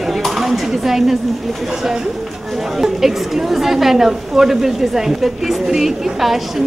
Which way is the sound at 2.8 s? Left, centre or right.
Centre.